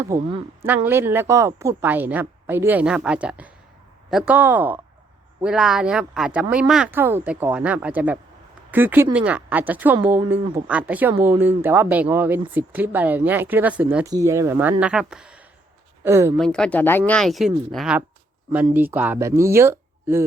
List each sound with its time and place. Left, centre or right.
0.0 s a woman's voice: centre
16.4 s a woman's voice: centre